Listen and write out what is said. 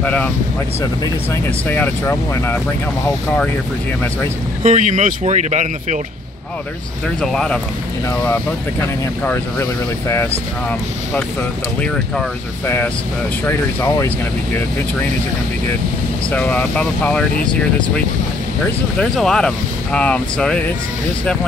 But like I said, the biggest thing is stay out of trouble and bring home a whole car here for GMS Racing. Who are you most worried about in the field? Oh, there's a lot of them. You know, both the Cunningham cars are really, really fast. Both the Lyra cars are fast. Schrader is always going to be good. Venturinis are going to be good. So Bubba Pollard, he's here this week. There's a lot of them. So it's definitely.